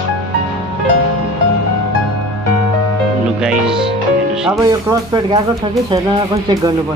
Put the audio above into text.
लु गाइज, हेर्नुहोस्। अब यो क्लच प्लेट गएको छ कि छैन, कसरी चेक गर्नुपर्छ?